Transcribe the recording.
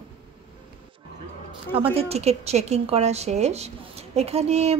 আমাদের ticket checking করা শেষ। এখানে।